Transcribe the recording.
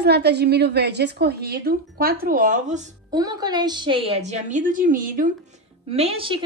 Latas de milho verde escorrido, 4 ovos, uma colher cheia de amido de milho, meia xícara